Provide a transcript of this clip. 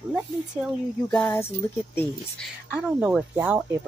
Let me tell you, you guys, look at these. I don't know if y'all ever